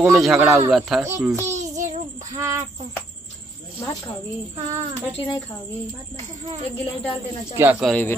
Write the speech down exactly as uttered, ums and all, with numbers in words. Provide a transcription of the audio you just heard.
में झगड़ा हुआ था। एक चीज भात। भात खाओगी? हाँ। रोटी नहीं खाओगी? एक गिलास डाल देना। क्या करें?